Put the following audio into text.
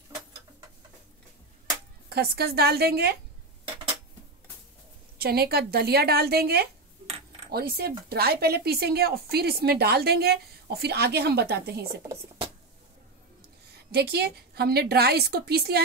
खसखस डाल देंगे, चने का दलिया डाल देंगे और इसे ड्राई पहले पीसेंगे और फिर इसमें डाल देंगे और फिर आगे हम बताते हैं इसे पीस। देखिए हमने ड्राई इसको पीस लिया।